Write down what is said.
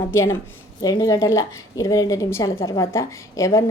మధ్యాహ్నం 2:22 తర్వాత ఎవరిని.